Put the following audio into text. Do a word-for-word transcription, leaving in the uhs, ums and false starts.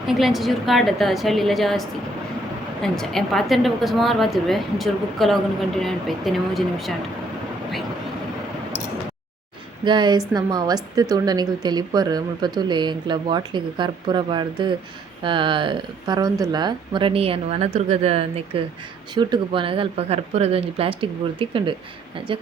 ಎಂಕ್ಲ ಅಂಚ ಚೂರು ಕಾಡತ ಚಳಿಲ ಜಾಸ್ತಿ. ಅಂಚ ಯಾನ್ ಪಾತೆರ್ಂಡ ಬೊಕ್ಕ ಸುಮಾರು ಪಾತೆರುವೆ. ಒಂಚೂರು ಬುಕ್ಕ ಲಾಗನ್ ಕಂಟಿನ್ಯೂ ಮನ್ಪೆ. ಇತ್ತೆನೆ ಮೂಜಿ ನಿಮಿಷ ಆಂಡ್. ಬೈ. ಗಾಯ್ಸ್, ನಮ್ಮ ಅವಸ್ಥೆ ತೂಂಡ ನಿಕುಲು ತೆಲಿಪರ್. ಮುಲ್ಪ ತೂಲೆ, ಎಂಕ್ಲ ಬಾಟ್ಲಿಗ್ ಕರ್ಪೂರ ಪಾಡ್ದ್ ಪರೊಂದುಲ್ಲ. ಮುರಣಿ ಯಾನ್ ವನದುರ್ಗದ ನೆಕ್ ಶೂಟುಗು ಪೋನಗ ಅಲ್ಪ ಕರ್ಪೂರದ ಒಂಜಿ ಪ್ಲಾಸ್ಟಿಕ್ ಬೂರು ತಿಕ್ಕುಂಡು. ಅಂಚ.